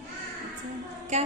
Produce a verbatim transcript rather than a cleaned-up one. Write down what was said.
क्या?